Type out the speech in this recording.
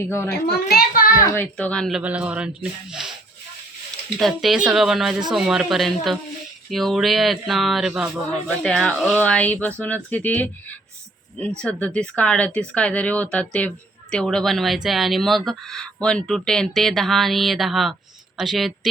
गौरांश लय वैताग आणलं मला गौरांशने. तर ते सगळं बनवायचं सोमवारपर्यंत. एवढे आहेत ना, अरे बाबा बाबा, त्या अ आईपासूनच किती 37 का 38 काहीतरी होतात, ते तेवढं बनवायचं आहे. आणि मग 1 to 10, ते 10 आणि हे 10 असे. ते.